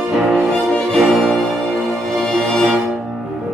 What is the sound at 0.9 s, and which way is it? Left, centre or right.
Music, centre.